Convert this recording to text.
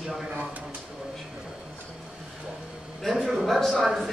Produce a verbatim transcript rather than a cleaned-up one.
Jumping off points for what you should. Then for the web side of things,